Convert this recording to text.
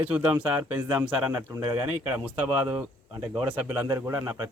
చూద్దాం సార్, పెంచుదాం సార్ అన్నట్టు ఉండేది. కానీ ఇక్కడ ముస్తాబాదు అంటే గౌడ సభ్యులందరూ కూడా నా ప్రతి